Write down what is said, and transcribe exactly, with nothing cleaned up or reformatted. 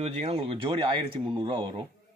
வச்சிங்கன்னா உங்களுக்கு ஜோடி ஆயிரத்தி முந்நூறுரூவா வரும்.